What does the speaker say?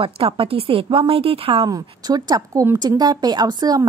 จกลับปฏิเสธว่าไม่ได้ทำชุดจับกุมจึงได้ไปเอาเสื้อ